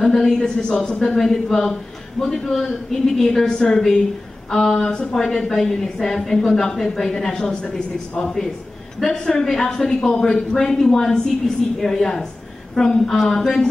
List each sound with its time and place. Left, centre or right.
0.0 s a woman's voice: centre
4.7 s a woman's voice: centre
5.1 s a woman's voice: centre
9.6 s a woman's voice: centre